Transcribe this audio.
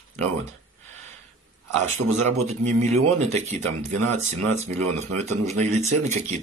Вот. А чтобы заработать мне миллионы такие, там 12-17 миллионов, но это нужно или цены какие-то.